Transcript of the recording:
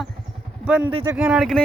ഇപ്പൊ എന്ത് ചെക്കൻ കാണിക്കണേ?